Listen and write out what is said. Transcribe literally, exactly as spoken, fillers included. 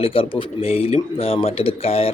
Polycarp മെയിലും മറ്റേത് കയർ.